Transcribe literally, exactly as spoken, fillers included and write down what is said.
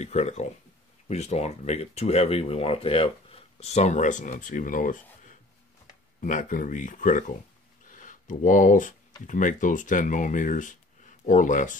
Critical. We just don't want to make it too heavy. We want it to have some resonance, even though it's not gonna be critical. The walls, you can make those ten millimeters or less.